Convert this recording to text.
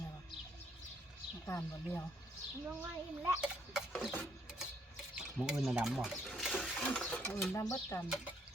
อาการบ่เดียว ลงมาอิ่มแล้ว หมูอื่นน่ะดำบ่ ผู้อื่นดำเบิดกัน